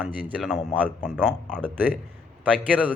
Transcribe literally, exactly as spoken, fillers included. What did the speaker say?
அஞ்சு இன்ச்சில் நம்ம மார்க் பண்ணுறோம். அடுத்து தைக்கிறது.